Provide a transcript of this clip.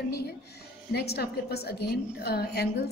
करनी है। नेक्स्ट आपके पास अगेन एंगल।